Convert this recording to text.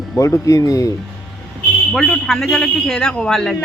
বল্টু কি নিয়ে? বল্টু, ঠান্ডা জল একটু খেয়ে দেখো, ভালো লাগবে।